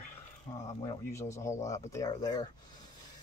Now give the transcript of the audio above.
We don't use those a whole lot, but they are there.